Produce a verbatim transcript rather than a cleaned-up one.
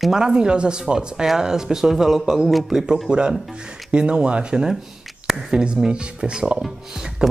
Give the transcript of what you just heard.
Maravilhosas fotos. Aí as pessoas vão logo para Google Play procurar, né? E não acham, né? Infelizmente, pessoal.